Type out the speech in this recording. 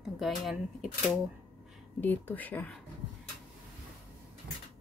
Lagayan ito. Dito siya.